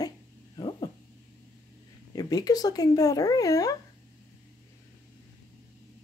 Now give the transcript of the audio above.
Oh, your beak is looking better, yeah?